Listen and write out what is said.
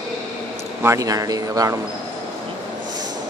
மாட்டினாடா டேய், அப்புறம் ஆட மாட்டேன்.